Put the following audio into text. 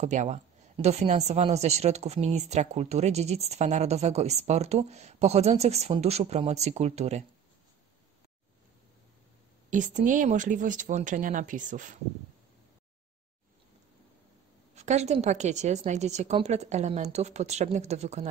Biała. Dofinansowano ze środków Ministra Kultury, Dziedzictwa Narodowego i Sportu pochodzących z Funduszu Promocji Kultury. Istnieje możliwość włączenia napisów. W każdym pakiecie znajdziecie komplet elementów potrzebnych do wykonania.